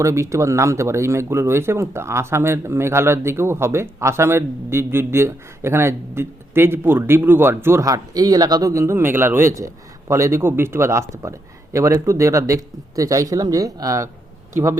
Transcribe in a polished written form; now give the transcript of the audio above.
করে বৃষ্টিপাত নামতে পারে, এই মেঘগুলো রয়েছে। এবং আসামের মেঘালয়ের দিকেও হবে। আসামের এখানে তেজপুর, ডিব্রুগড়, জোরহাট এই এলাকাতেও কিন্তু মেঘলা রয়েছে, ফলে এদিকেও বৃষ্টিপাত আসতে পারে। এবার একটু যেটা দেখতে চাইছিলাম যে কীভাবে।